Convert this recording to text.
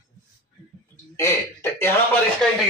ए, तो यहां पर इसका।